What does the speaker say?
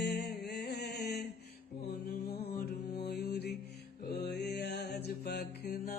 মন মোর ময়ূরী হয়ে আজ পাখনা।